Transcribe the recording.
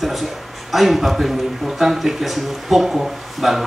O sea, hay un papel muy importante que ha sido poco valorado.